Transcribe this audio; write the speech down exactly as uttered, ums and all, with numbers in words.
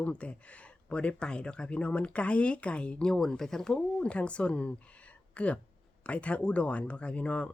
แต่ บ่ได้ไปดอกค่ะพี่น้องมันไกลไกลโยนไปทางพูนทางส้น เกือบไปทางอุดรบ่ค่ะพี่น้อง